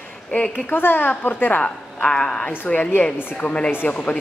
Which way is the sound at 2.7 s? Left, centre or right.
Left.